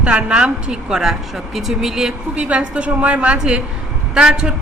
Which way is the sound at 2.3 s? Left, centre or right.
Right.